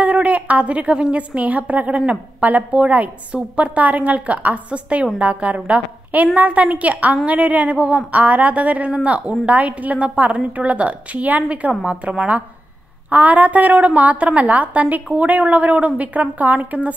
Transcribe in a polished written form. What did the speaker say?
ആരാധകരുടെ അതിരുകവിഞ്ഞ സ്നേഹപ്രകടനം പലപ്പോഴായി സൂപ്പർ താരങ്ങൾക്ക് അസ്വസ്ഥതയുണ്ടാക്കാറുണ്ട്. എന്നാൽ തനിക്ക് അങ്ങനെയൊരു അനുഭവം ആരാധകരിൽ നിന്ന് ഉണ്ടായിട്ടില്ലെന്ന് പറഞ്ഞിട്ടുള്ളത് ചിയാൻ വിക്രം മാത്രമാണ്. ആരാധകരോട് മാത്രമല്ല, തന്റെ കൂടെയുള്ളവരോടും വിക്രം കാണിക്കുന്ന